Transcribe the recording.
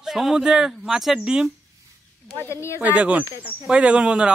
সমুদ্রের মাছের ডিম। ওই দেখুন, ওই দেখুন বন্ধুরা।